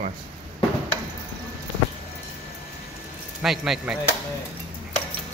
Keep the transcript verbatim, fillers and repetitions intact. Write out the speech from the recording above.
Mas. Naik, naik, naik. Naik, naik.